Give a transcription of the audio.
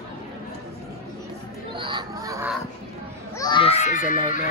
This is a nightmare.